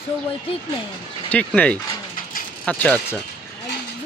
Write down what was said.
সময় ঠিক নেই। ঠিক নেই। আচ্ছা আচ্ছা।